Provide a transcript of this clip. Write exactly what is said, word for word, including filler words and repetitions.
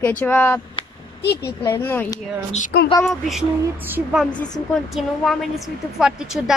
Că e ceva tipic la noi. Și cum v-am obișnuit și v-am zis în continuu, oamenii se uită foarte ciudat.